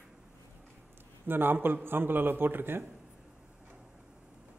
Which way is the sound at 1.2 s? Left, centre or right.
Right.